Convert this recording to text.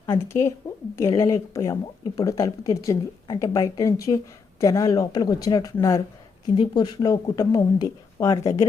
అందుకే వెళ్ళలేకపోయాము. ఇప్పుడు తలుపు తెరిచింది. అంటే బయట నుంచి జనాలు లోపలికి వచ్చినట్టున్నారు. కింది పోర్షన్లో ఒక కుటుంబం ఉంది. వారి దగ్గర.